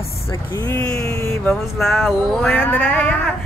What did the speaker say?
Aqui, vamos lá. Oi, Andréia.